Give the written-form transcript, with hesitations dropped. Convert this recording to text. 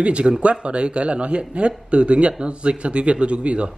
Quý vị chỉ cần quét vào đấy cái là nó hiện hết từ tiếng Nhật nó dịch sang tiếng Việt luôn cho quý vị rồi.